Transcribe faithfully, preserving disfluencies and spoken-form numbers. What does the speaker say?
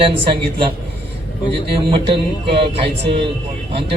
सांगितला, म्हणजे ते मटण क- खायचं आणि ते.